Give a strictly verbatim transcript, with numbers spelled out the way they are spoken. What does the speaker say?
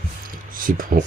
สิบหก